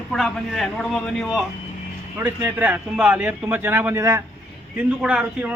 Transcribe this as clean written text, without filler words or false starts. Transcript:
ಕೂಡ ಬಂದಿದೆ, ನೋಡ್ಬೋದು ನೀವು. ನೋಡಿ ಸ್ನೇಹಿತರೆ, ತುಂಬ ಲೇಯರ್ ತುಂಬ ಚೆನ್ನಾಗಿ ಬಂದಿದೆ. ತಿಂದು ಕೂಡ ರುಚಿ.